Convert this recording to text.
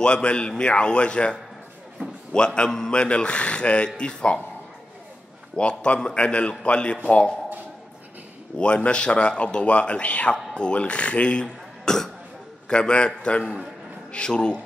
المعوج وأمن الخائف وطمأن القلق ونشر أضواء الحق والخير كما تنشر.